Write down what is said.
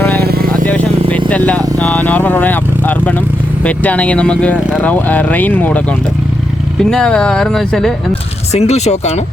ഇപ്പം അത്യാവശ്യം വെറ്റല്ല, normal road അർബണും വെറ്റാണെങ്കിൽ നമുക്ക് റെയിൻ മോഡൊക്കെ ഉണ്ട്. പിന്നെ വേറെന്ന് വെച്ചാൽ സിംഗിൾ ഷോക്കാണ്.